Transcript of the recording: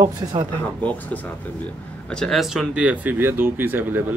Box के साथ है। हाँ, बॉक्स के साथ है भैया। अच्छा, S20 FE भैया, दो पीस अवेलेबल।